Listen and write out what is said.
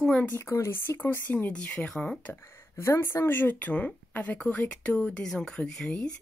Indiquant les 6 consignes différentes, 25 jetons avec au recto des encres grises.